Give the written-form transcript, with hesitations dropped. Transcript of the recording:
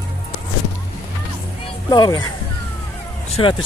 Dobra. Trzeba też.